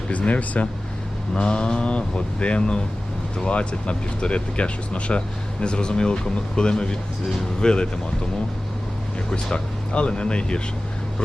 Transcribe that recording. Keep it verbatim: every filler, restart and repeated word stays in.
Запізнився на годину двадцять, на півтори, таке щось. Ну, ще не зрозуміло, кому- коли ми від... вилетимо, тому якось так. Але не найгірше.